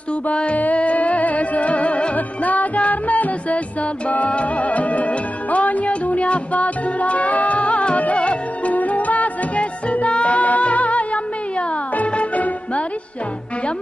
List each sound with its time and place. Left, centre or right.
0.3 s music: left